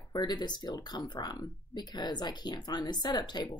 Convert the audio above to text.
Where did this field come from? Because I can't find the setup table.